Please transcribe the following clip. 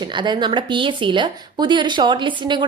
അതായത് നമ്മുടെ PSCയിൽ പുതിയൊരു ഷോർട്ട് ലിസ്റ്റിന്റെ കൂടെ.